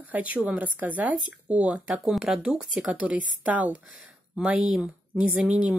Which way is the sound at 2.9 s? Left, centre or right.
Right.